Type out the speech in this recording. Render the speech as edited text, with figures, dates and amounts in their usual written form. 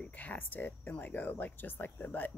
You cast it and let go, like just like the